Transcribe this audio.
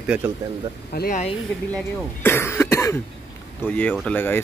चलते हैं अंदर। भले आएगी गड्डी लेके हो। तो ये होटल है गाइस।